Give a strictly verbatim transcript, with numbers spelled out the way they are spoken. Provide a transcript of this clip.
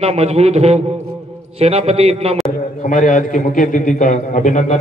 मजबूत हो, सेनापति इतना। हमारे आज के मुख्य अतिथि का अभिनंदन।